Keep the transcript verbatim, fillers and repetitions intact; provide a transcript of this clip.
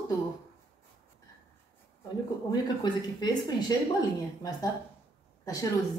A única, a única coisa que fez foi encher de bolinha, mas tá, tá cheirosinho.